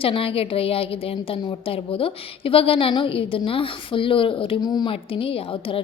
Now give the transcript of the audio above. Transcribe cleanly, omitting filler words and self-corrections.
ಚೆನ್ನಾಗಿ ಡ್ರೈ ಆಗಿದೆ ಅಂತ ನೋಡ್ತಾ ಇರ್ಬೋದು. ಇವಾಗ ನಾನು ಇದನ್ನು ಫುಲ್ಲು ರಿಮೂವ್ ಮಾಡ್ತೀನಿ, ಯಾವ ಥರ.